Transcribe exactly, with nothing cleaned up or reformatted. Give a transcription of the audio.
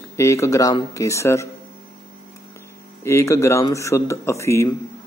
एक ग्राम केसर, एक ग्राम शुद्ध अफीम।